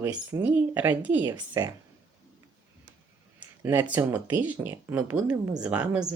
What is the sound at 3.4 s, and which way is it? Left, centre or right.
Speech, centre.